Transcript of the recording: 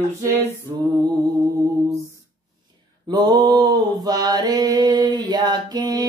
Jesus. Louvarei a quem